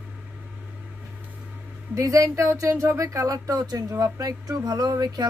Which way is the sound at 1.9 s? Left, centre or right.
Right.